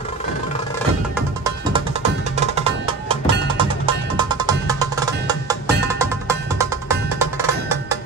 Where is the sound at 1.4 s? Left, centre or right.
Centre.